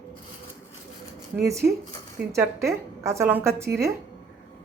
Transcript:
নিয়েছি 3-4টে কাঁচা লঙ্কা চিড়ে।